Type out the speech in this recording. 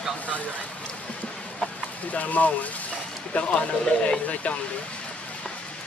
ចង់ទៅហើយ គឺដល់ម៉ោងគឺទៅអស់នៅឯងទៅចង់ទេ។